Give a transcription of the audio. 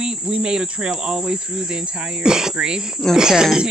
We made a trail all the way through the entire grave. Okay.